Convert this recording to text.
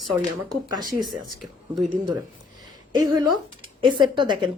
Sorry, আমার খুব কাশি হয়েছে আজকে 2 দিন ধরে। এই হলো এই সেটটা দেখেন।